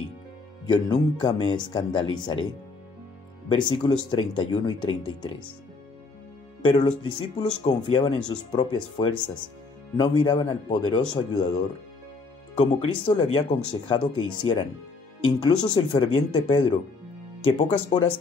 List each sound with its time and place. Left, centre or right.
0.7 s a man's voice: centre
3.4 s speech: centre
6.6 s a man's voice: left
12.5 s speech: left